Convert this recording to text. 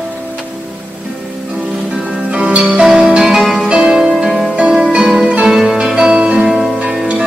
(no speech)